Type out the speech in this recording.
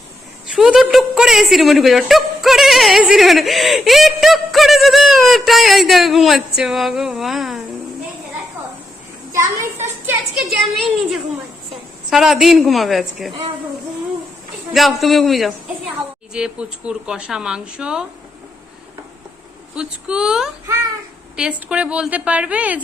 শুধু টুক করে এসি রুমে ঢুকে যাও, টুক করে এসি রুমে, এই টুক করে শুধু টাই ওই দেখো ঘুমাচ্ছে। ভগবান, এই যে দেখো, জামাই ষষ্ঠী আজকে, জামাই নিজে ঘুমাচ্ছে। সারাদিন ঘুমাবে আজকে। যাও, তুমি ঘুমিয়ে যাও। এই যে পুচকুর কষা মাংস। পুচকু, হ্যাঁ। টেস্ট করে বলতে পারবে?